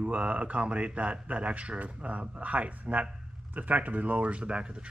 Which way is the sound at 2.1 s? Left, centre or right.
Right.